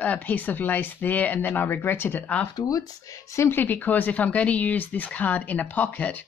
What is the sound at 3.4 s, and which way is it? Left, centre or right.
Speech, left.